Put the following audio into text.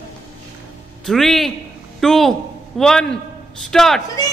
3, 2, 1, start.